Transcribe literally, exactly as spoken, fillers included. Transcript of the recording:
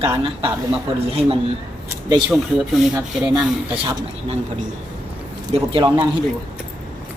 กลางนะปาดลงมาพอดีให้มัน ได้ช่วง curve ช่วงนี้ครับ จะได้นั่งกระชับหน่อยนั่งพอดี เดี๋ยวผมจะลองนั่งให้ดู